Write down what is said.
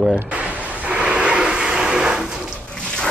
Where?